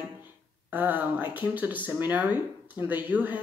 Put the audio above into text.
I came to the seminary in the U.S.